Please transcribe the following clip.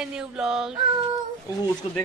New vlog. उसको देख।